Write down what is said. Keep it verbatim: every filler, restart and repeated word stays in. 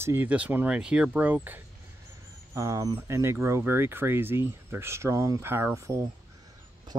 See, this one right here broke, um, and they grow very crazy. They're strong, powerful.